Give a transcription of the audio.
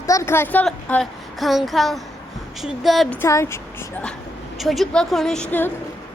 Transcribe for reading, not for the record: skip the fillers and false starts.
Arkadaşlar, kanka, şurada bir tane çocukla konuştuk.